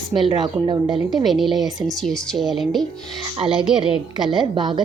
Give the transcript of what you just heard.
Smell రాకుండా ఉండాలంటే vanilla essence use చేయాలండి. అలాగే రెడ్ కలర్ బాగా.